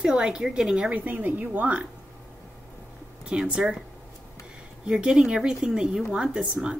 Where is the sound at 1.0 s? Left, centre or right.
Right.